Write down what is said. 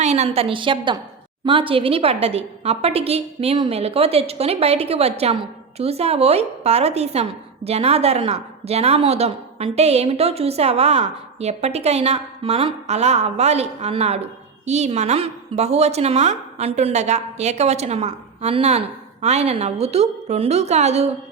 అయినంత నిశ్శబ్దం మా చెవిని పడ్డది. అప్పటికి మేము మెలకువ తెచ్చుకొని బయటికి వచ్చాము. చూశావోయ్ పార్వతీశం, జనాదరణ, జనామోదం అంటే ఏమిటో చూశావా? ఎప్పటికైనా మనం అలా అవ్వాలి అన్నాడు. ఈ మనం బహువచనమా అంటుండగా ఏకవచనమా అన్నాను. ఆయన నవ్వుతూ రెండూ కాదు.